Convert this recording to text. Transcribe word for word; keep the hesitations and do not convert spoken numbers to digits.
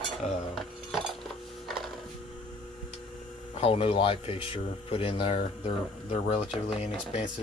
Uh, whole new light fixture put in there. They're they're relatively inexpensive.